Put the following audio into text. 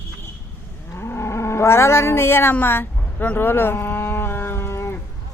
గోరాలన్నీ నెయ్యానమ్మా 2 రోజులు.